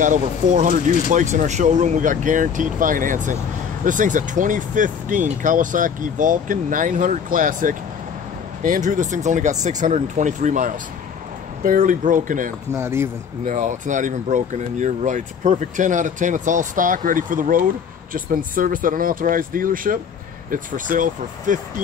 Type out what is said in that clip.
Got over 400 used bikes in our showroom. We got guaranteed financing. This thing's a 2015 Kawasaki Vulcan 900 Classic. Andrew, this thing's only got 623 miles. Barely broken in. Not even. No, it's not even broken in. You're right. It's a perfect 10 out of 10. It's all stock, ready for the road. Just been serviced at an authorized dealership. It's for sale for